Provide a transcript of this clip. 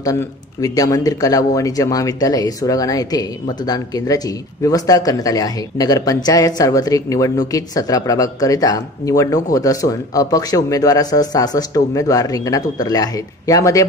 नूतन विद्यामंदिर कला व वाणिज्य महाविद्यालय सुरगाणा येथे मतदान केंद्राची व्यवस्था करण्यात आली आहे. नगरपंचायत सार्वत्रिक निवडणुकीत 17 प्रभागाकरिता निवडणूक होत असून अपक्ष उमेदवारासह 66 उमेदवार रिंगणात उतरले आहेत. यामध्ये.